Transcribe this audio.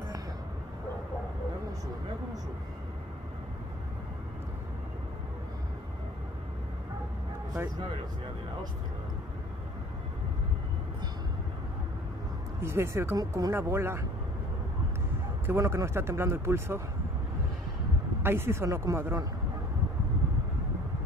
Mira cómo sube, mira cómo sube. Eso es una velocidad de la hostia. Y se ve como una bola. Qué bueno que no está temblando el pulso. Ahí sí sonó como dron.